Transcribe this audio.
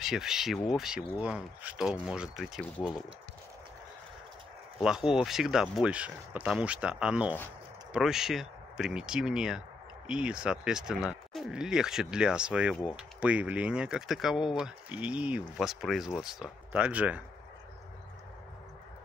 Всего-всего, что может прийти в голову. Плохого всегда больше, потому что оно проще, примитивнее и, соответственно, легче для своего появления как такового и воспроизводства. Также.